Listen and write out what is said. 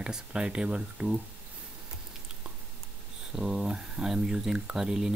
Metasploitable 2. So I am using Kali.